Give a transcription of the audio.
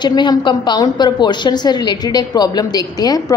में हम compound proportion से रिलेटेड एक प्रॉब्लम देखते हैं।